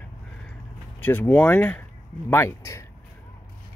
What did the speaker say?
Just one bite.